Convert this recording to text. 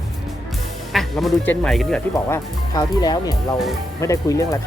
อ่ะเรามาดู gen ใหม่กันดีกว่าที่บอกว่าคราวที่แล้วเนี่ยเราไม่ได้คุยเรื่องราคา